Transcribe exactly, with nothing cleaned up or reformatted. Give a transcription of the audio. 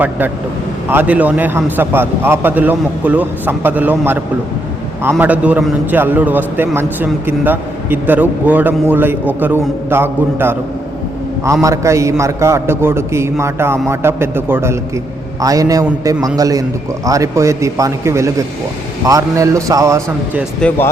పడ్డట్టు. ఆదిలోనే హంసపాదు. ఆపదలో మొక్కులు సంపదలో మరుపులు. ఆమడ దూరం నుంచి అల్లుడు వస్తే మంచం కింద ఇద్దరు, గోడమూల ఒకరు దాగ్గుంటారు. ఆ మరక ఈ మరక అడ్డగోడకి ఈ మాట ఆ మాట పెద్ద కోడలికి. ఆయనే ఉంటే మంగలి ఎందుకు? ఆరిపోయే దీపానికి వెలుగెక్కువ. ఆర్నెల్లు సావాసం చేస్తే.